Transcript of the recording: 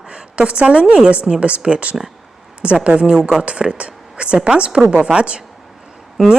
To wcale nie jest niebezpieczne, zapewnił Gotfryd. Chce pan spróbować? Nie.